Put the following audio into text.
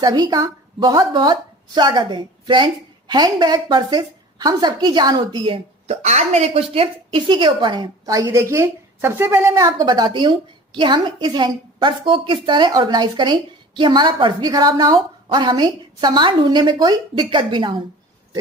सभी का बहुत बहुत स्वागत है। Friends, handbag purses हम सबकी जान होती है, तो आज मेरे कुछ टिप्स इसी के ऊपर हैं। तो आइए देखिए, सबसे पहले मैं आपको बताती हूँ कि हम इस हैंड पर्स को किस तरह ऑर्गेनाइज करें कि हमारा पर्स भी खराब ना हो और हमें सामान ढूंढने में कोई दिक्कत भी ना हो। तो